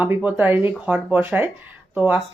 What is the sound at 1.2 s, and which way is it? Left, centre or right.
Speech, right.